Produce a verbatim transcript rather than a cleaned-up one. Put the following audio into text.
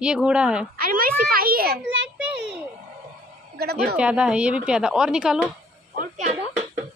ये घोड़ा है। अरे मैं सिपाही है। ब्लैक पे। ये प्यादा है, ये भी प्यादा। और निकालो। और प्यादा।